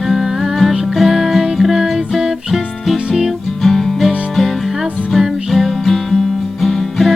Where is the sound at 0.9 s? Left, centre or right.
Centre.